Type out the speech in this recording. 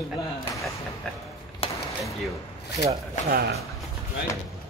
Thank you. Ya, nah. Right.